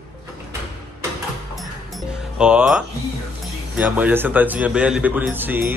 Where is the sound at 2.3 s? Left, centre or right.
Centre.